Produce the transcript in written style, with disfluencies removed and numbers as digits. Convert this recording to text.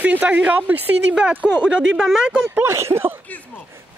Ik vind dat grappig. Zie die bij, hoe dat die bij mij komt plakken.